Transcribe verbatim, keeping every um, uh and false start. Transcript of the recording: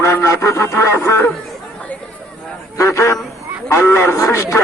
ওনার নাতি পুতি আছে। দেখেন, আল্লাহর সৃষ্টি।